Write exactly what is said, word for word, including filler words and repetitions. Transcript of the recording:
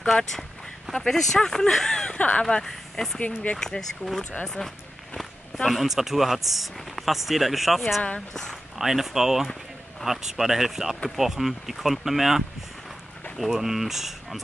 Gott, ob wir das schaffen. Aber es ging wirklich gut. Also, von unserer Tour hat es fast jeder geschafft. Ja, eine Frau hat bei der Hälfte abgebrochen, die konnte nicht mehr. Und ansonsten